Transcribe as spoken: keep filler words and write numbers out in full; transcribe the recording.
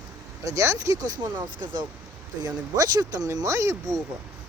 Радянський космонавт сказав: "То я не бачив, там немає Бога".